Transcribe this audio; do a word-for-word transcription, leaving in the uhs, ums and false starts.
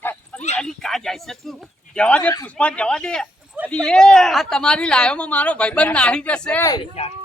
અલી અલી, કા જાય છે તું? જવા દે પુષ્પા, જવા દે અલી એ. આ તમારી લાયોમાં મારો ભાઈબંધ નાહી જશે.